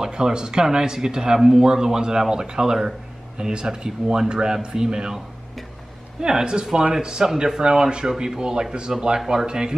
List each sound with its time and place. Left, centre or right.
0.0 s speech: centre
6.2 s speech: centre